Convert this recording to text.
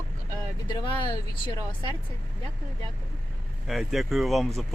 Відриваю від щирого серця. Дякую, дякую. Дякую вам за.